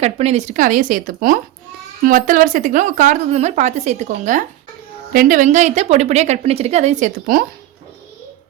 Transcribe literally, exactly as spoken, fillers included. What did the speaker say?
Cut பண்ணி வச்சுருக்கேன், அதையும் சேர்த்துப்போம். வத்தல் வர சேர்த்துக்கலாம். உங்கள் காரத்துக்கு தகுந்த மாதிரி பார்த்து சேர்த்துக்கோங்க. ரெண்டு வெங்காயத்தை பொடி பொடியாக கட் பண்ணி வச்சுருக்கேன், அதையும் சேர்த்துப்போம்.